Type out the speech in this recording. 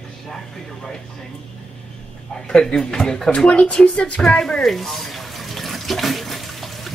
Put new video coming 22 subscribers.